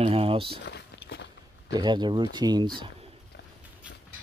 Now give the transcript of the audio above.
House, they have their routines.